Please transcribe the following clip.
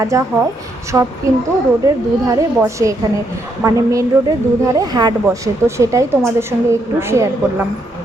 যা হয় সব কিন্তু রোডের দুধারে বসে এখানে, মানে মেন রোডের দুধারে হাট বসে। তো সেটাই তোমাদের সঙ্গে একটু শেয়ার করলাম।